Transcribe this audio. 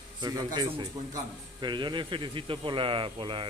Sí, acá somos cuencanos. Pero yo le felicito por la